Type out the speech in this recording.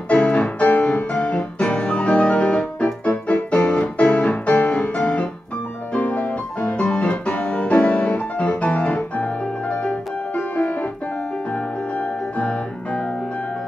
(no speech)